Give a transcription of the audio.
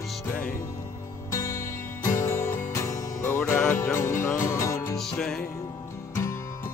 Understand. Lord, I don't understand.